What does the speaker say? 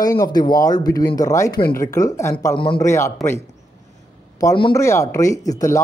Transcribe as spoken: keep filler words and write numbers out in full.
Of the valve between the right ventricle and pulmonary artery. Pulmonary artery is the